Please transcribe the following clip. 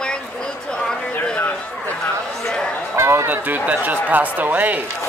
Wearing blue to honor the cops. Yeah. Oh, the dude that just passed away.